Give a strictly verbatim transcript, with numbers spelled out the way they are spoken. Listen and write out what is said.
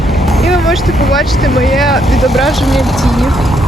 І ви можете побачити моє відображення тіні.